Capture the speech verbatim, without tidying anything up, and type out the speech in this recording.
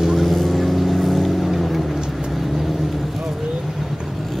Oh, really?